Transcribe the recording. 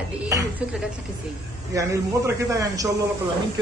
قد إيه والفكرة جات لك إزاي؟ يعني المبادرة كده يعني ان شاء الله رب العالمين.